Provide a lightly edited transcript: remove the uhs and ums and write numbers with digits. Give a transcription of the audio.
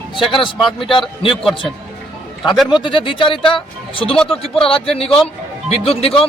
সেখানে smart meter নিয়োগ করছেন। তাদের মধ্যে যে দ্বিচারিতা, শুধুমাত্র ত্রিপুরা রাজ্যের নিগম, বিদ্যুৎ নিগম।